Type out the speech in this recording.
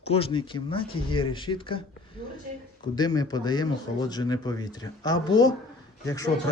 В кожній кімнаті є решітка, куди ми подаємо охолоджене повітря. Або, якщо